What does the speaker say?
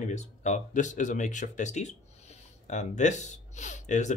Anyways, this is a makeshift testes, and this is the